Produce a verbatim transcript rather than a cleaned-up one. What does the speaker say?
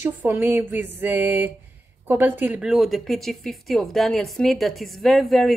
For me with the Cobalt Teal Blue, the P G fifty of Daniel Smith, that is very very